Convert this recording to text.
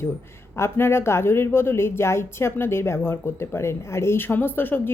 আপনারা গাজরের বদলে যা ইচ্ছে আপনাদের ব্যবহার করতে পারেন। আর এই সমস্ত সবজি।